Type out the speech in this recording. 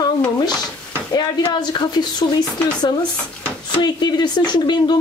Kalmamış. Eğer birazcık hafif sulu istiyorsanız su ekleyebilirsiniz. Çünkü benim